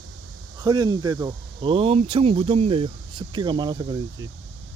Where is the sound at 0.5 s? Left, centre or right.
Centre.